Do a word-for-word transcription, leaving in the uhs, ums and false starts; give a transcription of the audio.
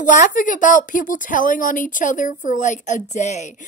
Laughing about people telling on each other for like a day.